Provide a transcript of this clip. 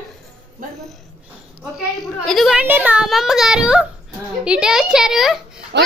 ఇదిగోండి మా అమ్మమ్మ గారు ఇటే వచ్చారు.